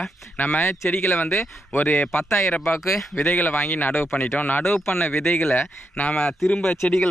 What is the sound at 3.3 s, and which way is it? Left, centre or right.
Speech, left.